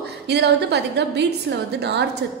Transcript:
இதில் வந்து பார்த்தீங்கன்னா பீன்ஸில் வந்து நார்ச்சத்து.